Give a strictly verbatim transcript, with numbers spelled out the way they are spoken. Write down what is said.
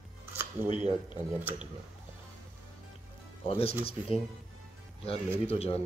वही है, onion cutting है। ऑनेस्टली स्पीकिंग यार, मेरी तो जान।